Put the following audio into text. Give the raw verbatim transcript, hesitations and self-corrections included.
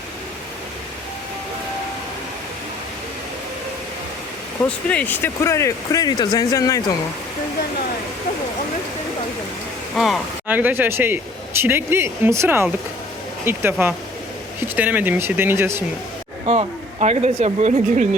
コスプレしてくれるくれる人全然ないと思う。全然ない。多分女してる感じじゃない？ Aa, arkadaşlar şey çilekli mısır aldık ilk defa. Hiç denemediğim bir şey, deneyeceğiz şimdi. Aa, arkadaşlar böyle görünüyor.